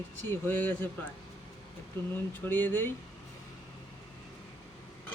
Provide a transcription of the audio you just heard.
দেখছি হয়ে গেছে প্রায়, একটু নুন ছড়িয়ে দেই।